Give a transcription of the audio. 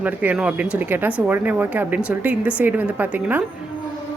வேணும் அப்படின்னு சொல்லி கேட்டால், ஸோ உடனே ஓகே அப்படின்னு சொல்லிட்டு இந்த சைடு வந்து பார்த்திங்கன்னா.